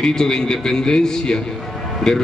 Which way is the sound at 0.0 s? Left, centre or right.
Centre.